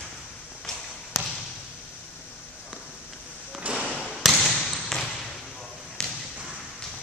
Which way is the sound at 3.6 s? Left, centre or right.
Right.